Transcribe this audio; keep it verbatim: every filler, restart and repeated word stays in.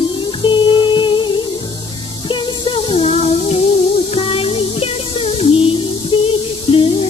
啲，欣賞牛仔，欣賞兒子。